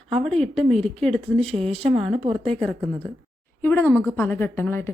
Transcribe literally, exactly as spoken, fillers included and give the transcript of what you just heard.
അവിടെ ഇട്ട് മെരുക്കിയെടുത്തതിന് ശേഷമാണ് പുറത്തേക്ക് ഇറക്കുന്നത്. ഇവിടെ നമുക്ക് പല ഘട്ടങ്ങളായിട്ട്.